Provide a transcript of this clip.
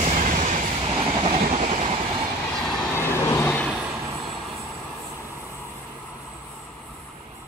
(no speech)